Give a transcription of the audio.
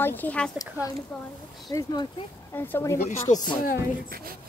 Mikey has the coronavirus. Where's Mikey? And someone in my class. Stuff, mate?